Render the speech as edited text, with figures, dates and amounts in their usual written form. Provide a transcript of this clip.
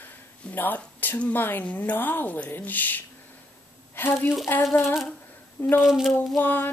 Not to my knowledge. Have you ever known the one?